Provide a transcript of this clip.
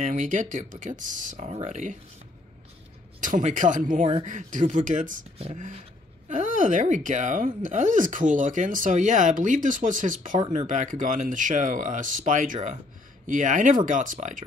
And we get duplicates already. Oh my god, more duplicates. Oh, there we go. Oh, this is cool looking. So yeah, I believe this was his partner Bakugan in the show, Spydra. Yeah, I never got Spydra.